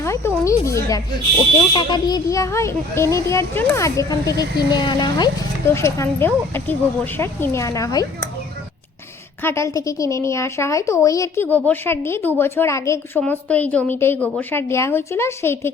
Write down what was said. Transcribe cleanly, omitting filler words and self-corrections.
হয়, তো উনিই দিয়ে যান। ওকেও টাকা দিয়ে দেওয়া হয় এনে দেওয়ার জন্য, আর যেখান থেকে কিনে আনা হয় তো সেখান দিয়েও আর কি গোবর সার কিনে আনা হয়, খাটাল থেকে কিনে নিয়ে আসা হয়। তো ওই আর কি গোবর সার দিয়ে 2 বছর আগে সমস্ত এই জমিটাই গোবর সার দেওয়া হয়েছিল, আর সেই থেকে।